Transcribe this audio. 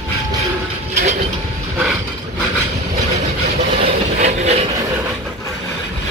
(no speech)